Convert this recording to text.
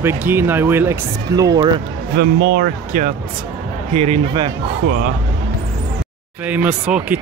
Begin, I will explore the market here in Växjö. Famous hockey